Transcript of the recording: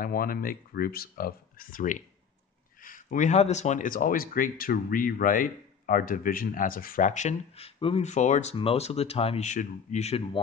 I want to make groups of 3. When we have this one, it's always great to rewrite our division as a fraction. Moving forwards, most of the time you should